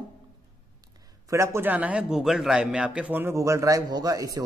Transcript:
फिर आपको जाना है गूगल ड्राइव में। आपके फ़ोन में गूगल ड्राइव होगा, इसे।